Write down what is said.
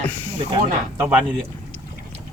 เด็กกันตับหวานนี่ดิ